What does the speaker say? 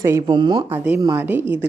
செய்வோமோ அதே மாதிரி இது.